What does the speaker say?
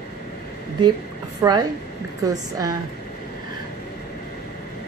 Deep fry because